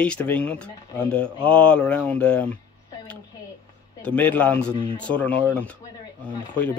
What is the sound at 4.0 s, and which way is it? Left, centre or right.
Speech, centre.